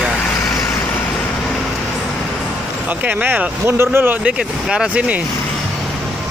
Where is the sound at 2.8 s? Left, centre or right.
Right.